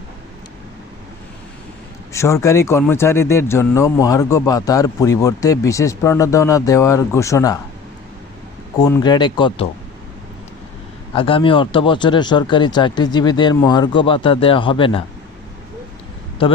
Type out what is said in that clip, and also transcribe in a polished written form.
সরকারি কর্মচারীদের জন্য মহার্ঘ ভাতার পরিবর্তে বিশেষ প্রণোদনা দেওয়ার ঘোষণা, কোন গ্রেডে কত? আগামী অর্থবছরে সরকারি চাকরিজীবীদের মহার্ঘ ভাতা দেওয়া হবে না। তবে